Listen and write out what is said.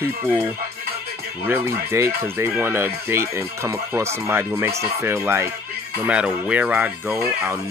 People really date because they want to date and come across somebody who makes them feel like no matter where I go, I'll